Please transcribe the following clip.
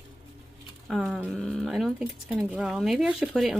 I don't think it's gonna grow. Maybe I should put it in